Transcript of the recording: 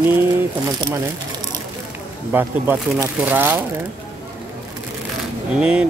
Ini teman-teman ya, batu-batu natural ya. Ini.